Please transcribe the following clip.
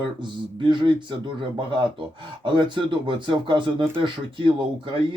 Збіжиться дуже багато. Але це добре, це вказує на те, що тіло України.